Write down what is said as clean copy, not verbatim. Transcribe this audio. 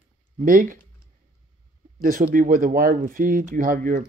MIG. This will be where the wire will feed. You have your